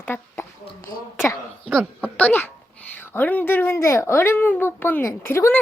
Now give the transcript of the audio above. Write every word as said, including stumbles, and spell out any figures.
자, 이건 어떠냐? 얼음 드래곤인데 얼음을 못 뽑는 드래곤.